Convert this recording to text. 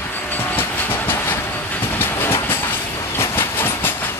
(no speech)